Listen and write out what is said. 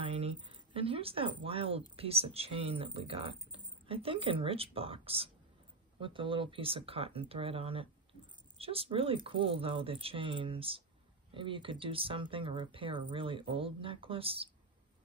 Tiny. And here's that wild piece of chain that we got, I think in Richbox, with the little piece of cotton thread on it. Just really cool though, the chains. Maybe you could do something or repair a really old necklace.